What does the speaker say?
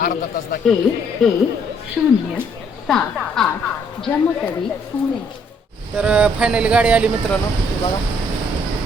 अर्धा तास लागतो. 11078 Jammu Tawi Pune. तर फायनली गाडी आली मित्रांनो, हे बघा.